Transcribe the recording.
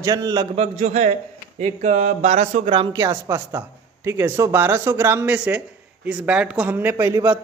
वजन लगभग जो है एक 1200 ग्राम के आसपास था, ठीक है। सो 1200 ग्राम में से इस बैट को हमने पहली बात।